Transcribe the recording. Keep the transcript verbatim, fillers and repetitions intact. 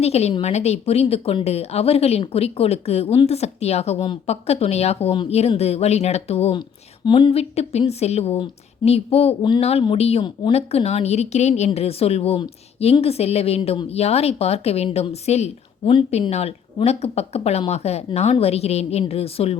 குழந்தைகளின் மனதை புரிந்து கொண்டு அவர்களின் குறிக்கோளுக்கு உந்து சக்தியாகவும் பக்க துணையாகவும் இருந்து வழி நடத்துவோம். முன்விட்டு பின் செல்லுவோம். நீ போ, உன்னால் முடியும், உனக்கு நான் இருக்கிறேன் என்று சொல்வோம். எங்கு செல்ல வேண்டும், யாரை பார்க்க வேண்டும், செல், உன் பின்னால் உனக்கு பக்கபலமாக நான் வருகிறேன் என்று சொல்வோம்.